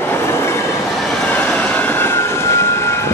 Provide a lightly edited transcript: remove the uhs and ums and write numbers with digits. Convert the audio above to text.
(no speech)